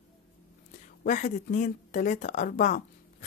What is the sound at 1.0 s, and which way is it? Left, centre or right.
Speech, left.